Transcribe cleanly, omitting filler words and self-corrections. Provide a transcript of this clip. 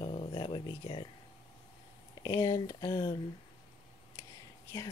that would be good. And yeah,